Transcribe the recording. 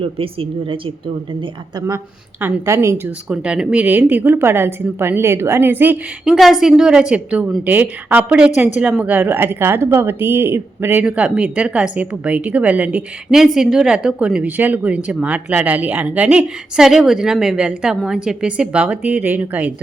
లోపే సింధూర చెప్తూ ఉంటుంది, అత్తమ్మ అంతా నేను చూసుకుంటాను, మీరేం దిగులు పడాల్సిన పని లేదు అనేసి ఇంకా సింధూర చెప్తూ ఉంటే అప్పుడే చంచలమ్మ గారు, అది కాదు భవతి, రేణుక, మీ ఇద్దరు కాసేపు బయటికి వెళ్ళండి, నేను సింధూరాతో కొన్ని విషయాల గురించి మాట్లాడాలి అనగానే సరే వదిన మేము వెళ్తాము అని చెప్పేసి భవతి రేణుక ఇద్దరు.